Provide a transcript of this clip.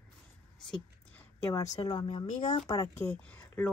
Sí, llevárselo a mi amiga para que lo